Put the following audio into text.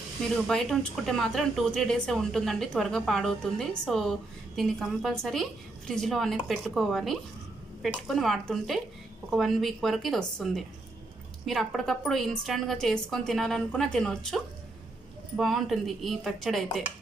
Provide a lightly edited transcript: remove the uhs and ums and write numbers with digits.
మీరు బయట ఉంచుకుంటే మాత్రం 2-3 డేసే ఉంటుందండి, త్వరగా పాడవుతుంది. సో దీన్ని కంపల్సరీ ఫ్రిడ్జ్లో అనేది పెట్టుకోవాలి. పెట్టుకొని వాడుతుంటే ఒక 1 వీక్ వరకు ఇది వస్తుంది. మీరు అప్పటికప్పుడు ఇన్స్టెంట్గా చేసుకొని తినాలనుకున్నా తినవచ్చు, బాగుంటుంది ఈ పచ్చడి అయితే.